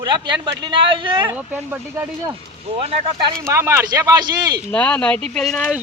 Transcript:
પૂરા પેન બદલીને આવ્યો છે. હવે પેન બદલી કાઢી છે. ગોવાના તો તારી માં મારશે પાછી. ના, નાઈટી પહેરીને આવ્યો.